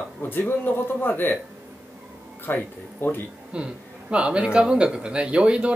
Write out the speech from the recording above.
もう自分の言葉で書いており、うん、まあアメリカ文学ってね、酔いど。